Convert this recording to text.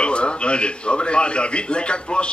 Ajde. Dobre, Pa da vidi. Le kak ploša.